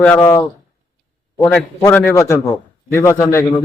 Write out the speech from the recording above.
আরো অনেক পরে নির্বাচন হোক, নির্বাচন নিয়ে কোনো।